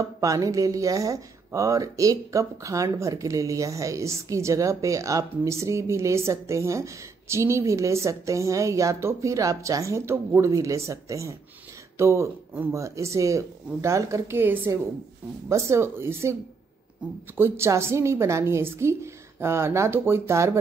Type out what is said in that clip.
पानी ले लिया है और 1 कप खांड भर के ले लिया है। इसकी जगह पे आप मिश्री भी ले सकते हैं, चीनी भी ले सकते हैं, या तो फिर आप चाहें तो गुड़ भी ले सकते हैं। तो इसे डाल करके इसे बस इसे कोई चाशनी नहीं बनानी है इसकी, ना तो कोई तार।